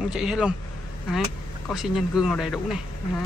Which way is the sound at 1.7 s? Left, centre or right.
Centre.